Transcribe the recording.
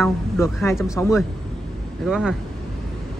Được 260. Đấy các bác ha.